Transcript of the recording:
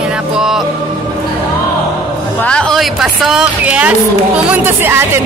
Yan na po. Wow, oy, pasok. Yes. Pumunta si Ate.